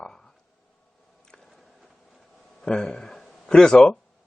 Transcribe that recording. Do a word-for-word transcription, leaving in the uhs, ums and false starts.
예. 그래서.